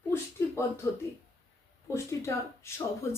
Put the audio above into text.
পুষ্টি পদ্ধতি, পুষ্টিটা সহজ।